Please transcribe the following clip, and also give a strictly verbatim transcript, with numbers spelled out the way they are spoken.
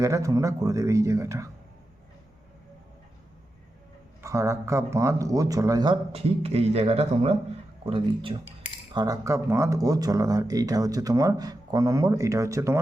জায়গাটা তোমরা করে দেবে। এই জায়গাটা ফারাক্কা বাঁধ ও জলাধার, ঠিক এই জায়গাটা তোমরা করে দিচ্ছ। ফারাক্কা বাঁধ ও জলাধার, এইটা হচ্ছে তোমার ক নম্বর, এইটা হচ্ছে তোমার।